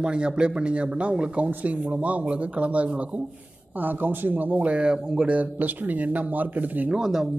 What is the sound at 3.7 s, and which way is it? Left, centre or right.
Speech, right.